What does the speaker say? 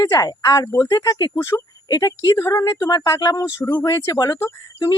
যায় আর বলতে থাকে, কুসুম, এটা কি ধরনের তোমার পাগলামো শুরু হয়েছে বলো তো? তুমি